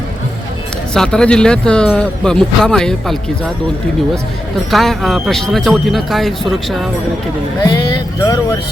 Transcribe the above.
सातारा जिल्ह्यात मुक्काम आहे पालखीचा 2-3 दिवस, तर काय प्रशासनाच्या वतीनं काय सुरक्षा वगैरे केलेली आहे? नाही, दरवर्षी.